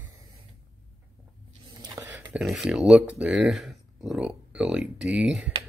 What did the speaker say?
And if you look there, little LED.